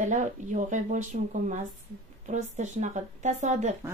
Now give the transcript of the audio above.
Yo'q, bo'lishi mumkin emas, просто shunaqa tasodif.